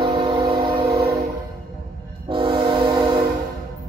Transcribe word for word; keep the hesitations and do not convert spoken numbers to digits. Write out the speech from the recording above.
(no speech)